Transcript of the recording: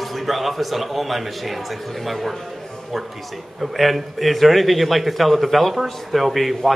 LibreOffice on all my machines, including my work PC. And is there anything you'd like to tell the developers? They'll be watching.